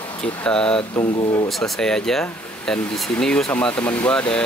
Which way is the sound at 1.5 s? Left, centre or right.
Centre.